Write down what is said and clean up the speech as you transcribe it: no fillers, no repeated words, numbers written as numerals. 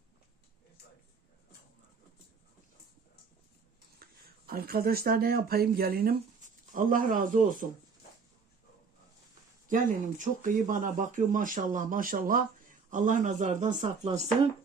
Arkadaşlar ne yapayım gelinim? Allah razı olsun. Gelinim çok iyi bana bakıyor maşallah maşallah. Allah nazardan saklasın.